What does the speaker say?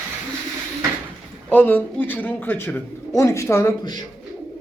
Alın, uçurun, kaçırın. 12 tane kuş.